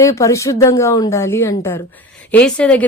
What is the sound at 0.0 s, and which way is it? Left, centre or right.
A woman's voice, centre.